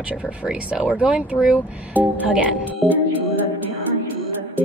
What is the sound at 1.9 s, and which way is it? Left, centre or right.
Speech, right.